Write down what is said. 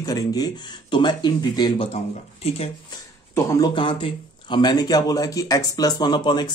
करेंगे तो मैं इन डिटेल बताऊंगा, ठीक है। तो हम लोग कहां थे, मैंने क्या बोला है कि x plus 1 upon x।